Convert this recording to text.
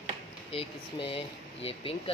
एक इसमें ये पिंक।